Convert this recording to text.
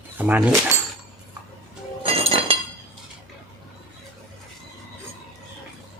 ประมาณนี้